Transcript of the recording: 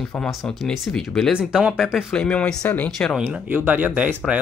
Informação aqui nesse vídeo, beleza? Então a Pepper Flame é uma excelente heroína, eu daria 10 para ela.